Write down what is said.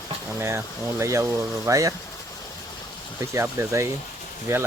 અને હું લઈ આવું વાયર, પછી આપણે જઈ વહેલા.